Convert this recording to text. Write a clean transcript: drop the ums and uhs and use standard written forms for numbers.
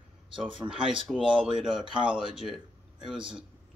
So from high school all the way to college, it was